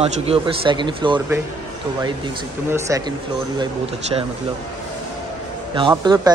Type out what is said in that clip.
आ चुके हो ऊपर सेकंड फ्लोर पे, तो भाई देख सकते हो मतलब सेकंड फ्लोर भी भाई बहुत अच्छा है। मतलब यहाँ पे तो।